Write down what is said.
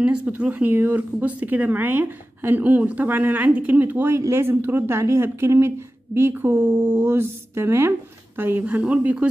الناس بتروح نيويورك؟ بص كده معايا، هنقول طبعا أنا عندي كلمة why لازم ترد عليها بكلمة because، تمام. طيب هنقول because.